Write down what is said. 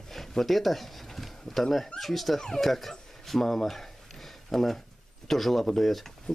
Вот это, вот она чисто как мама. Она тоже лапу дает.